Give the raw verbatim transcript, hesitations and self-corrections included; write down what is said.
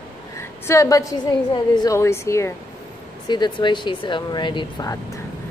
So, but she said, he said he's always here. See, that's why she's um already fat.